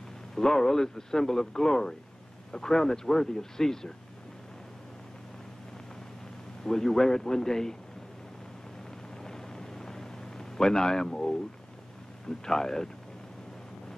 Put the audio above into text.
Laurel is the symbol of glory, a crown that's worthy of Caesar. Will you wear it one day? When I am old and tired.